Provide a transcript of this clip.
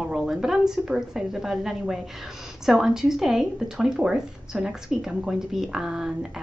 Rolling, but I'm super excited about it anyway. So on Tuesday, the 24th, so next week, I'm going to be on